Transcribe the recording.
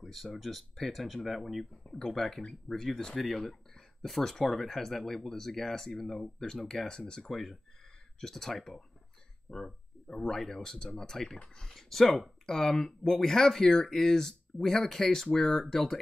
So just pay attention to that when you go back and review this video, that the first part of it has that labeled as a gas, even though there's no gas in this equation. Just a typo, or a righto, since I'm not typing. So what we have here is we have a case where delta